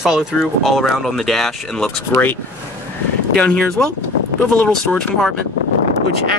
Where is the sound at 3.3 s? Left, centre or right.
Centre.